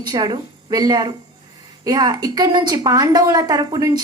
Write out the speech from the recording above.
ఇచ్చాడు, వెళ్ళారు. ఇక ఇక్కడి నుంచి పాండవుల తరపు నుంచి.